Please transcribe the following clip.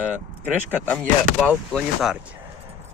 Кришка, там є вал планетарки.